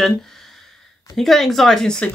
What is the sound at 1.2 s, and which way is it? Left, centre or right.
Speech, centre.